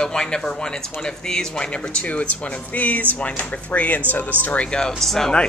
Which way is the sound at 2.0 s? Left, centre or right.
Left.